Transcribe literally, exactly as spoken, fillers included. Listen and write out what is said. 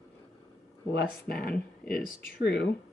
Less than is true.